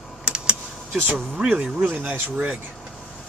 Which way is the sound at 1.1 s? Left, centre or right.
Right.